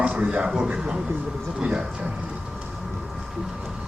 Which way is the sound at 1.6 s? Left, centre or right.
Right.